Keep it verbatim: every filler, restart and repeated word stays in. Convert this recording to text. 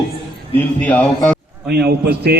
દિલથી આવકાર. અહીંયા ઉપસ્થિત.